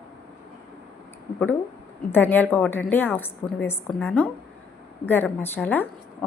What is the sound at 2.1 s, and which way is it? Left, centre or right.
A woman's voice, centre.